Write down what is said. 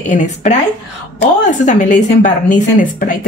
En spray, o eso también le dicen barniz en spray.